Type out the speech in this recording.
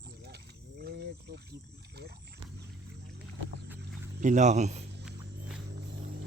พี่น้อง